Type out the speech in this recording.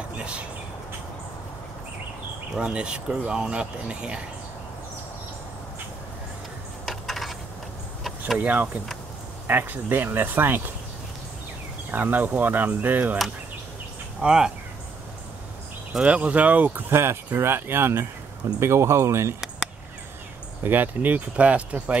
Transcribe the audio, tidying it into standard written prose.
Run this screw on up in here so y'all can accidentally think I know what I'm doing. Alright, so that was our old capacitor right yonder with a big old hole in it. We got the new capacitor for